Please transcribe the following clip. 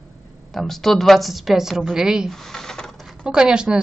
Там 125 рублей. Ну, конечно,